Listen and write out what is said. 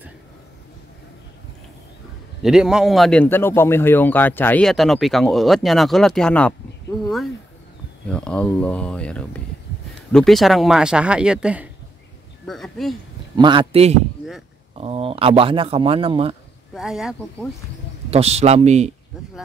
Jadi emak unggal dinten upami hoyong ka cai atau nepi kanggo eueut nyandak heula ti handap. Muhun. Ya Allah ya Rabbi. Dupi sareng emak saha ieu teh? Mak Atih. Mak Atih. Ya. Oh, abahna ka mana, Mak? Teu aya, pupus. Tos lami. Tos.